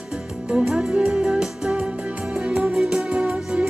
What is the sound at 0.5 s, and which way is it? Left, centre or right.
Music, centre.